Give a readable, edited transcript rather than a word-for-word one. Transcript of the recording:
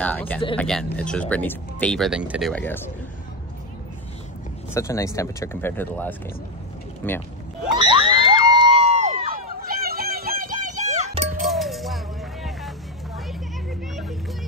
Again, it's just Brittany's favorite thing to do, I guess. Such a nice temperature compared to the last game. Yeah.